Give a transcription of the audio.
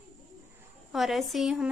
और ऐसे ही हम।